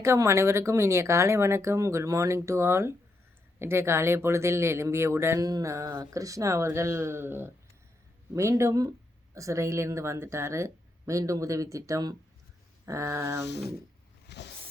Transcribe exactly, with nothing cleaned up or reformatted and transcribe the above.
வணக்கம் அனைவருக்கும் இனிய காலை வணக்கம். Good morning to all. இன்றைய காலை பொழுதில் எழும்பியவுடன் ஆ, கிருஷ்ணா அவர்கள் மீண்டும் சிறையிலிருந்து வந்துட்டார். மீண்டும் உதவி திட்டம். ஆம்,